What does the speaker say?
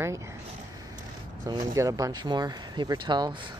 Right, so I'm going to get a bunch more paper towels.